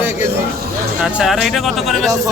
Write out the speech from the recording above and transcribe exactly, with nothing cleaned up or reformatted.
আচ্ছা, আর এটা কত করে?